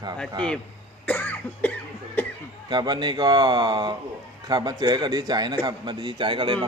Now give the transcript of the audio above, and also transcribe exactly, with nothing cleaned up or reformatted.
ครับ อาชีพ ครับวันนี้ก็ ครับมาเจอก็ดีใจนะครับมาดีใจก็เลยมา